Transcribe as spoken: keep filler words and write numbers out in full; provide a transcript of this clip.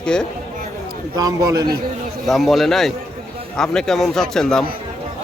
কে? দাম বলেনি। দাম বলে নাই। আপনি কেমন চাচ্ছেন দাম?